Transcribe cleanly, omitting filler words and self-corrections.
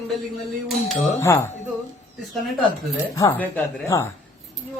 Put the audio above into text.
ನಲ್ಲಿ ಉಂಟು. ಇದು ಡಿಸ್ಕನೆಕ್ಟ್ ಆಗ್ತದೆ ಬೇಕಾದ್ರೆ. ನೀವು.